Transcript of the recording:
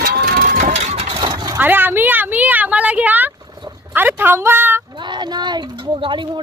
अरे आम्ही आम्हाला घ्या. अरे थांबा. नाही, गाडी.